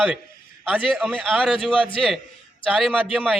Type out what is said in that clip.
આવે. આજે અમે આ રજૂઆત છે ચારે માધ્યમમાં.